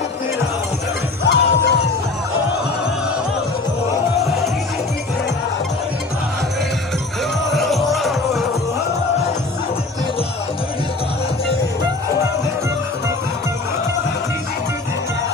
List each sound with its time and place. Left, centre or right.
1.3 s music: left
7.5 s music: centre